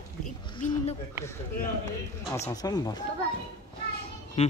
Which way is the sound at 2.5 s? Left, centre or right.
Centre.